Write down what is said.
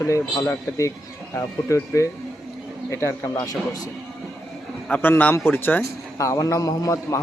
ভালো একটা দিক ফুটে উঠবে, এটা আর কি আমরা আশা করছি। আপনার নাম পরিচয়? আমার নাম মোহাম্মদ।